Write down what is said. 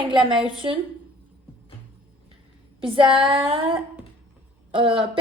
Rəngləmək üçün bizə.